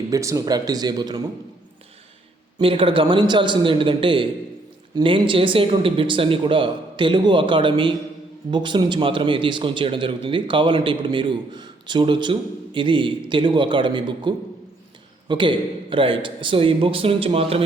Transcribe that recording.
బిట్స్ను practice చేయబోతున్నాము. మీరు ఇక్కడ గమనించాల్సింది ఏంటిదంటే, నేను చేసేటువంటి బిట్స్ అన్నీ కూడా తెలుగు అకాడమీ బుక్స్ నుంచి మాత్రమే తీసుకొని చేయడం జరుగుతుంది. కావాలంటే ఇప్పుడు మీరు చూడొచ్చు, ఇది Telugu academy book. Okay, right. So ఈ బుక్స్ నుంచి మాత్రమే.